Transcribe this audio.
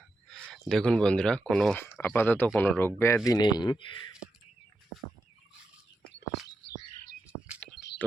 দেখুন বন্ধুরা, আপাতত কোনো রোগ ব্যাধি নেই। তো।